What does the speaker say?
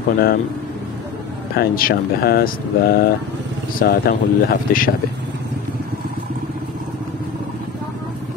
کنم پنج‌شنبه هست و ساعت هم حدود 7 شبه.